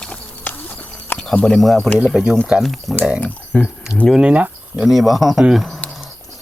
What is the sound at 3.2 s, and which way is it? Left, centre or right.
Speech, centre.